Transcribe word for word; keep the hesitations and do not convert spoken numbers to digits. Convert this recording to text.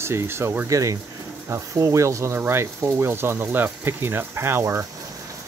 So we're getting uh, four wheels on the right, four wheels on the left, picking up power.